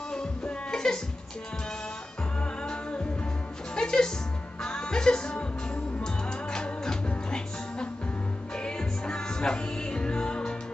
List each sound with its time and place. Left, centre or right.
0.1 s music: centre
2.6 s music: centre
6.5 s music: centre